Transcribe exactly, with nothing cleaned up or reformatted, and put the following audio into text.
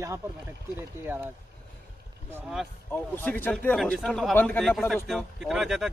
यहाँ पर भटकती रहती है यार। तो और उसी के चलते हॉस्पिटल को बंद करना पड़ा दोस्तों। कितना ज़्यादा।